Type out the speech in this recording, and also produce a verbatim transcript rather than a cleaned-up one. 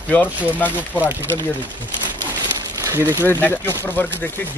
Pure फ्योरना के ऊपर article ये देखिए, ये देखिए नेक के ऊपर वर्क देखिए।